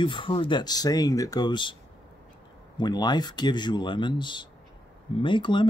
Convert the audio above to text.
You've heard that saying that goes, when life gives you lemons, make lemonade.